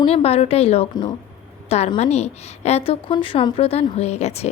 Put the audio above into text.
11:45টায় লগ্ন, তার মানে এতক্ষণ সম্প্রদান হয়ে গেছে।